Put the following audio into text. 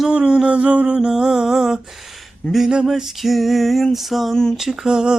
Zoruna zoruna, bilemez ki insan çıkar.